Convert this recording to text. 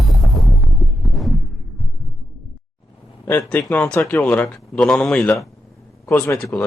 Evet, Tekno Antakya olarak donanımıyla kozmetik olarak.